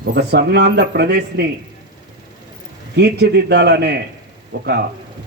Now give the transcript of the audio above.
ఒక స్వర్ణాంధ్రప్రదేశ్ని తీర్చిదిద్దాలనే ఒక